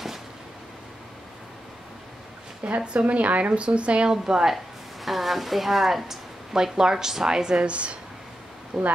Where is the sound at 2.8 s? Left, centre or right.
Right.